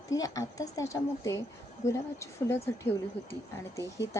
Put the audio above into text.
तिने आत्ताच त्याच्यामध्ये गुलाबाची फुलं ठेवली होती आणि तेही.